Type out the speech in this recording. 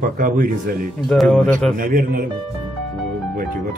Пока вырезали. Да, вот этот. Наверное, в эти вот.